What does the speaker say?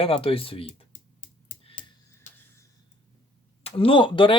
На той світ. Ну, до речі.